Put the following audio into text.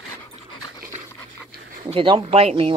Okay, don't bite me.